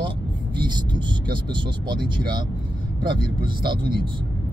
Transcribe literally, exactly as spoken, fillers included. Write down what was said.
Vistos que as pessoas podem tirar para vir para os Estados Unidos.